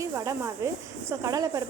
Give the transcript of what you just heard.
வடை மாவு. ஸோ கடலைப்பருப்பு.